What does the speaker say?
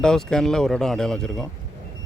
ரெண்டாவது ஸ்கேனில் ஒரு இடம் அடையாளம் வச்சுருக்கோம்.